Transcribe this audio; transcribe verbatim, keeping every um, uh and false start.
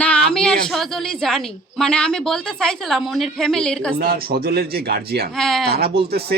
না, আমি আর সজলই জানি, মানে আমি বলতে চাইছিলাম ওনার ফ্যামিলির কাছে। ওনার সজলের যে গার্জিয়ান হ্যাঁ। তারা বলতেছে।